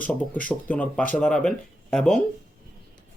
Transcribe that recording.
সপক্ষের শক্তি ওনার পাশে দাঁড়াবেন এবং।